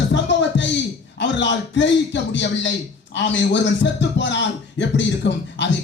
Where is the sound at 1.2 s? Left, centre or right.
Left.